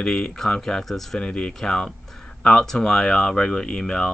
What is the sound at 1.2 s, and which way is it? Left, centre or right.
Speech, centre.